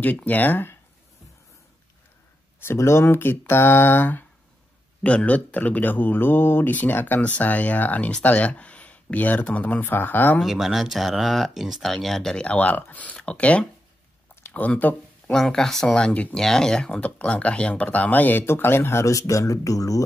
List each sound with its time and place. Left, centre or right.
0.0 s speech: left
2.6 s speech: left
10.4 s speech: centre
14.3 s a sound: left
15.3 s speech: centre
16.3 s speech: centre; by 20.0 s left